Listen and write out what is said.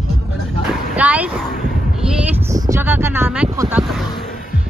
Guys, ये इस जगह का नाम है खोता कबर।